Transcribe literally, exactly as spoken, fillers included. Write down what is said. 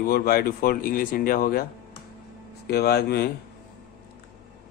Keyboard by default English India हो गया। इसके बाद में।